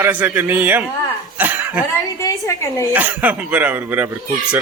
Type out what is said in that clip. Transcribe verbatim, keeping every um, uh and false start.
છે કે નહીં એમ? હા, હરાવી દે છે કે નહીં? બરાબર બરાબર, ખૂબ સરસ.